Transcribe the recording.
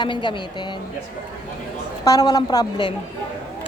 Namin gamitin. Yes po. Para walang problem.